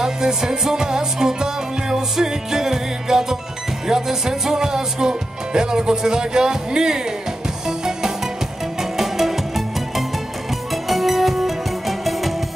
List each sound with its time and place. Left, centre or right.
0.0 s music: centre